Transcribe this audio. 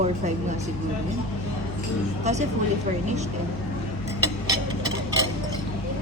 4-5 nga siguro yun. Kasi fully furnished eh.